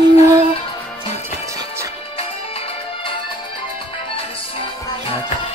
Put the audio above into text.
Tiens, tiens, tiens, tiens.